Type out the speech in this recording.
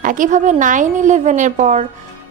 একইভাবে 9/11-এর পর।